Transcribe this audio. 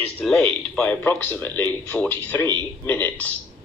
Is delayed by approximately 43 minutes.